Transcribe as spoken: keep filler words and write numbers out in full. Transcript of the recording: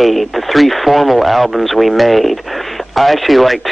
The three formal albums we made, I actually like.